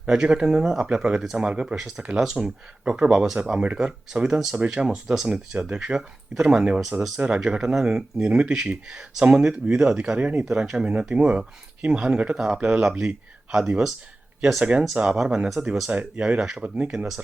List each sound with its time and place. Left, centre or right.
0.0 s speech: centre
10.4 s speech: centre
14.6 s speech: right
15.6 s speech: right